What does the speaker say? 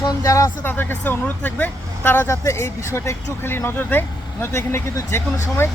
যারা আছে তাদের কাছে অনুরোধ থাকবে তারা যাতে এই বিষয়টা একটু খালি নজর দেয়, নয়তো এখানে কিন্তু যে কোনো সময়।